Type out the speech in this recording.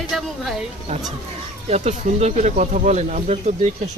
যাবো ভাই। আচ্ছা, এত সুন্দর করে কথা বলেন, আমরা তো দেখে।